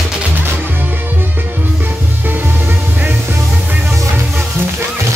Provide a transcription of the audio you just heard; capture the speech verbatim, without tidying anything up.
El Santa y la Palma se me